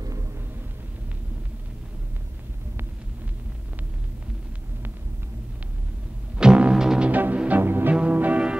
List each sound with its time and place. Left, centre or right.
6.3 s music: centre
7.1 s music: right
7.6 s music: right
7.9 s music: right